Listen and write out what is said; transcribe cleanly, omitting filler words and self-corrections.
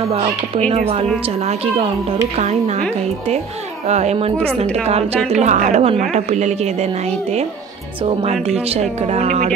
బాగోకపోయినా వాళ్ళు చలాకీగా ఉంటారు. కానీ నాకైతే ఏమనిపిస్తుంది అంటే కాలు చేతులు ఆడవన్నమాట పిల్లలకి ఏదైనా అయితే. సో మా దీక్ష ఇక్కడ.